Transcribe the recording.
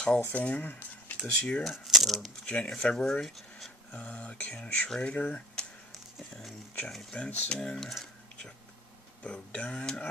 Hall of Fame this year, or January, February. Ken Schrader and Johnny Benson, Jeff Bodine.